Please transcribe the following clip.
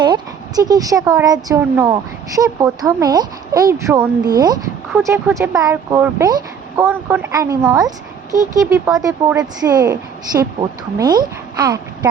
চিকিৎসা করার জন্য। সে প্রথমে এই ড্রোন দিয়ে খুঁজে খুঁজে বার করবে কোন কোন অ্যানিমালস কি কি বিপদে পড়েছে। সে প্রথমেই একটা।